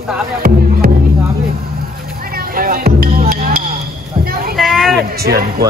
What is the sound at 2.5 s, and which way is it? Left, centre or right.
Music, right.